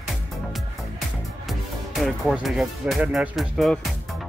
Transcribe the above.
And of course, they got the headmaster stuff.